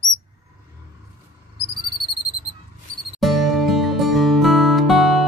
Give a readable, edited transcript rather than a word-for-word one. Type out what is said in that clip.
(no speech)